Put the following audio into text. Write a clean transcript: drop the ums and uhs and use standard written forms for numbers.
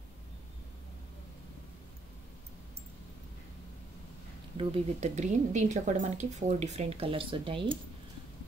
Ruby with green. దీంట్లో కూడా మనకి 4 డిఫరెంట్ కలర్స్ ఉన్నాయి.